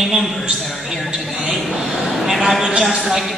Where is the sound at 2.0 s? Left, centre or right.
Centre.